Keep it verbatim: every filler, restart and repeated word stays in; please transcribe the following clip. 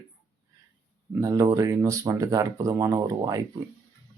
நல்ல ஒரு இன்வெஸ்ட்மெண்ட்டுக்கு அற்புதமான ஒரு வாய்ப்பு.